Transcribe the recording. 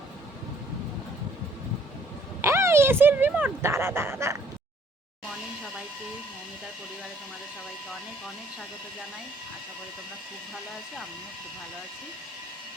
এই এসির রিমোট, দাঁড়া দাঁড়া দাঁড়া। মর্নিং সবাইকে, মৌমিতার পরিবারে তোমাদের সবাইকে অনেক অনেক স্বাগত জানাই। আশা করি তোমরা খুব ভালো আছো, আমিও খুব ভালো আছি।